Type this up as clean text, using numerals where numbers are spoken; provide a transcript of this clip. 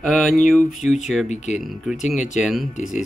A new future begin. Greeting again, this is.